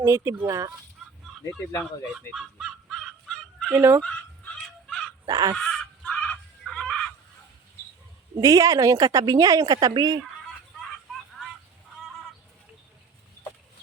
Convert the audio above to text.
Native nga. Native lang ko guys, native lang. You know? Taas. Hindi yan, oh, yung katabi niya, yung katabi.